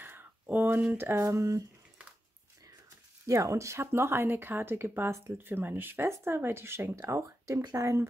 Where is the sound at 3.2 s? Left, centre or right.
Right.